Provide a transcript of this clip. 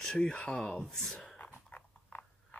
Two halves.